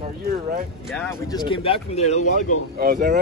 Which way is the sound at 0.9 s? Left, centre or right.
Centre.